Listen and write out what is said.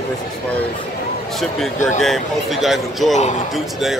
Versus Spurs. Should be a great game. Hopefully you guys enjoy what we do today.